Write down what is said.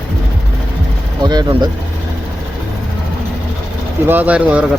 Okay ആയിട്ടുണ്ട്. ഈ ഭാഗത്തായിരുന്നു wire.